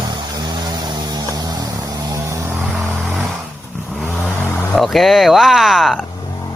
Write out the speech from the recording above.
Oke, wah.